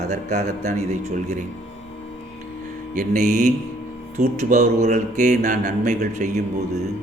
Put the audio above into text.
அதற்காகத்தான் இதை சொல்கிறேன். என்னை தூற்றுபவர்களுக்கே நான் நன்மைகள் செய்யும்போது.